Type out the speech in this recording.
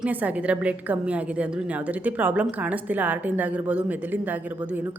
Weakness ಆಗಿದ್ರೆ, blood ಕಮ್ಮಿ ಆಗಿದೆ ಅಂದರೂ ಯಾವುದೇ ರೀತಿ ಪ್ರಾಬ್ಲಮ್ ಕಾಣಿಸ್ತಿಲ್ಲ. ಹಾರ್ಟಿಂದ ಆಗಿರ್ಬೋದು, ಮೆದುಳಿಂದ ಆಗಿರ್ಬೋದು, ಏನು.